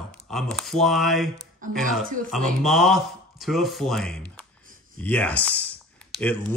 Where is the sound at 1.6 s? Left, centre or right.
Right.